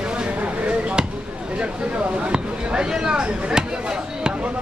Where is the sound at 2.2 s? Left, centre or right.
Right.